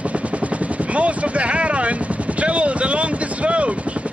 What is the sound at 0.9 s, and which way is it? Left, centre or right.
Speech, right.